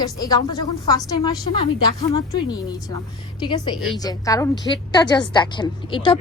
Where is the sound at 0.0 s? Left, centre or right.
Centre.